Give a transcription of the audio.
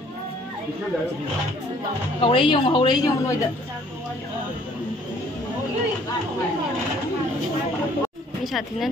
ꯍꯧꯔꯛꯏ ꯌꯦꯡꯉꯨ, ꯍꯧꯔꯛꯏ ꯌꯦꯡꯉꯨ ꯅꯣꯏꯗ꯫ ꯃꯤ ꯁꯥꯊꯤꯅ꯫